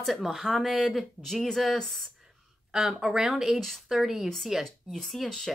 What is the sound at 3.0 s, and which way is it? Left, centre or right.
Speech, right.